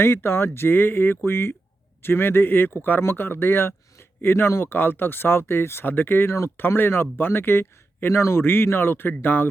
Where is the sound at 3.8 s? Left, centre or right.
Left.